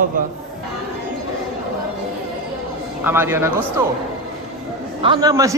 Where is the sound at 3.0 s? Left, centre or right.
Centre.